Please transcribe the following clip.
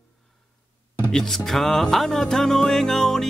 いつかあなたの笑顔に。